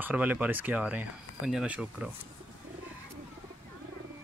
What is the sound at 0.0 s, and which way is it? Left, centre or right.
Speech, centre.